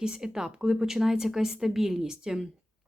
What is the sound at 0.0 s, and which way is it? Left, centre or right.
Speech, centre.